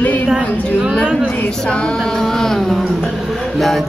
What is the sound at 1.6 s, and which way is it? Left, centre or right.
Music, centre.